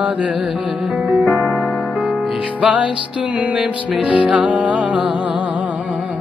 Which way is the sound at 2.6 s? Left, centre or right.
Right.